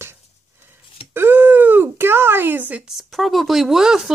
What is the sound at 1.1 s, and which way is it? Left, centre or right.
Speech, right.